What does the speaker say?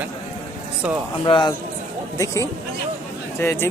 So আমরা দেখি যে।